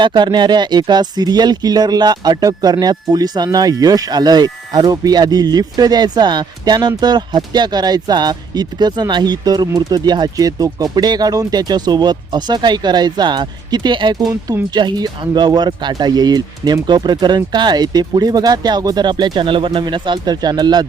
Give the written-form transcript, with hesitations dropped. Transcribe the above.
करणाऱ्या एका सिरियल किलरला अटक करण्यात पोलिसांना यश आलंय. आरोपी आधी लिफ्ट द्यायचा, त्यानंतर हत्या करायचा. इतकंच नाही तर मृतदेहाचे तो कपडे काढून त्याच्यासोबत असं काही करायचा की ते ऐकून तुमच्याही अंगावर काटा येईल. नेमकं प्रकरण काय ते पुढे बघा. त्या अगोदर आपल्या चॅनलवर नवीन असाल तर चॅनलला